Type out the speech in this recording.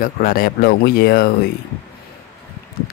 Rất là đẹp luôn quý vị ơi.